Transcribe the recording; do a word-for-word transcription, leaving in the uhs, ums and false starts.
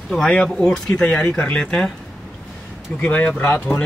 तो भाई अब ओट्स की तैयारी कर लेते हैं, क्योंकि भाई अब रात होने।